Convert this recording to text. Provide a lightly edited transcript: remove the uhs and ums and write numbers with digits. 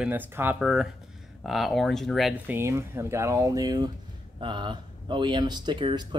In this copper, orange and red theme, and we got all new OEM stickers put.